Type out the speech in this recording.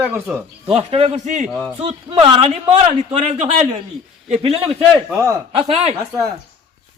করছো? 10 টাকা করছি। হ্যাঁ। সুত মারানি মারানি তোর একদম হাইলো আমি এ বিলে লাগছে। হ্যাঁ। হাসাই। আচ্ছা।